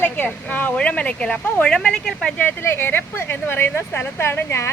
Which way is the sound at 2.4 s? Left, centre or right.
Left.